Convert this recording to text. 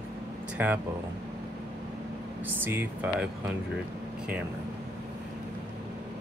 Tapo C500 camera.